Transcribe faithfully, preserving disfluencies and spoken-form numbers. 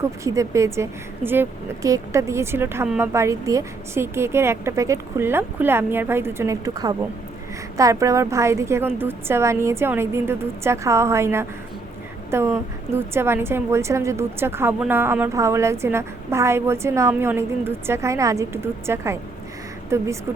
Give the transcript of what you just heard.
খুব খিদে পেয়েছে। যে কেকটা দিয়েছিল ঠাম্মা বাড়ি দিয়ে, সেই কেকের একটা প্যাকেট খুললাম, খুলে আমি আর ভাই দুজনে একটু খাবো। তারপরে আবার ভাই দেখি এখন দুধ চা বানিয়েছে, অনেক দিন তো দুধ চা খাওয়া হয় না, তো দুধ চা বানিয়েছে। আমি বলছিলাম যে দুধ চা খাবো না, আমার ভালো লাগছে না। ভাই বলছে না, আমি অনেক দিন দুধ চা খাই না, আজ একটু দুধ চা খাই। তো বিস্কুট।